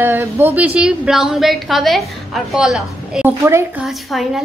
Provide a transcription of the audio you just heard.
বৌপিসি brown bread খাবে আর কলা। ওপরের কাজ ফাইনালি।